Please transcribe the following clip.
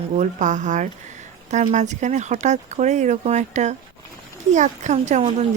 জঙ্গল, পাহাড়, তার মাঝখানে হঠাৎ করে এরকম একটা কি আধখামচা মতন।